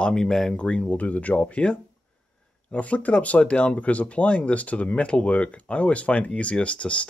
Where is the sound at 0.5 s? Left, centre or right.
Centre.